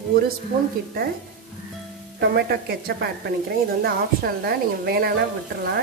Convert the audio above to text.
ஒரு ஸ்பூன் கிட்ட tomato ketchup add பண்ணிக்கிறேன். இது வந்து ஆப்ஷனல் தான், நீங்கள் வேணான்னா விட்டுறலாம்.